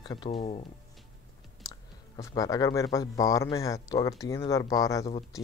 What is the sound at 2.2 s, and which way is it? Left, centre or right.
Speech, centre.